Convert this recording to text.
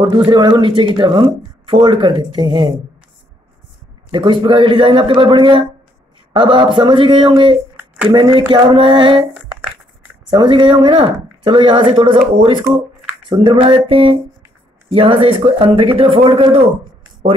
और दूसरे वाले को नीचे की तरफ हम फोल्ड कर देते हैं। देखो इस प्रकार का डिज़ाइन आपके पास बन गया। अब आप समझ ही गए होंगे कि मैंने क्या बनाया है, समझ ही गए होंगे ना। चलो यहाँ से थोड़ा सा और इसको सुंदर बना देते हैं। यहाँ से इसको अंदर की तरफ फोल्ड कर दो और।